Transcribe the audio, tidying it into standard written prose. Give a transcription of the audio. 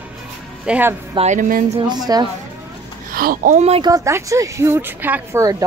They have vitamins and stuff. Oh my god, that's a huge pack for $1.